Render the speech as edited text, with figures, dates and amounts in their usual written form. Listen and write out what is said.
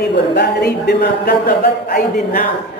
والبحر بما كسبت أيدي الناس.